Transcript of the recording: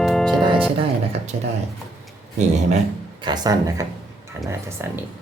ใช้ได้ใช้ได้นะครับใช้ได้ นี่เห็นไหมขาสั้นนะครับ ขาหน้าจะสั้นนี่